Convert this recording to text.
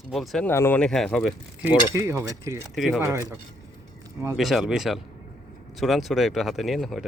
বলছেন আনুমানিক, হ্যাঁ হবে বড়। থ্রি হবে, থ্রি। থ্রি হবে। হয়ে যাবে। বিশাল বিশাল। ছুড়ান, ছুড়ে একটু হাতে নিয়ে ওইটা।